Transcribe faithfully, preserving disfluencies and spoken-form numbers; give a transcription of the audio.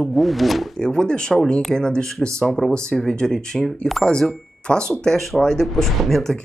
Google. Eu vou deixar o link aí na descrição para você ver direitinho e fazer, faça o teste lá e depois comenta aqui.